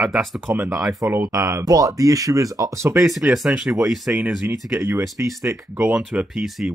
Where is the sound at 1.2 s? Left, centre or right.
Right.